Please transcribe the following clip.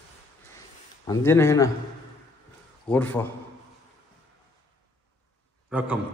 عندنا هنا غرفة رقم.